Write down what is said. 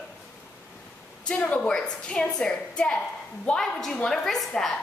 Genital warts, cancer, death. Why would you want to risk that?